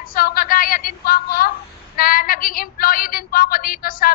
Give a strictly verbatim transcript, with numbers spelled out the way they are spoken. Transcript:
So kagaya din po ako na naging employee din po ako dito sa